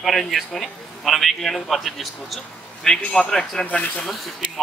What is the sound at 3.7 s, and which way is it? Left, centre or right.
Speech, left.